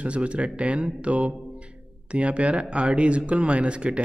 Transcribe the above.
इसमें से बच रहा है 10, तो यहाँ पे आ रहा है RD is equal minus के 10।